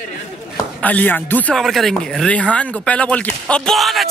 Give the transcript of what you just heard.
अलियान दूसरा ओवर करेंगे, रेहान को पहला बॉल किया और बहुत अच्छा।